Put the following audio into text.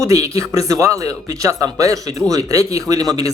Люди, яких призивали під час там першої, другої, третьої хвилі мобілізації.